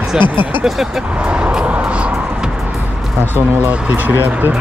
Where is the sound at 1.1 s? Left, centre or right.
Right.